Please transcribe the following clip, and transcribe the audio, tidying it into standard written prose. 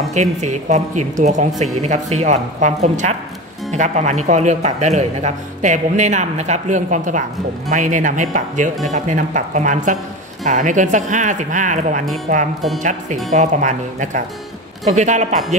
เข้มสีความอิ่มตัวของสีนะครับสีอ่อนความคมชัดนะครับประมาณนี้ก็เลือกปรับได้เลยนะครับแต่ผมแนะนำนะครับเรื่องความสว่างผมไม่แนะนำให้ปรับเยอะนะครับแนะนำปรับประมาณสักไม่เกินสัก55อะไรประมาณนี้ความคมชัดสีก็ประมาณนี้นะครับ ก็คือถ้าเราปรับเย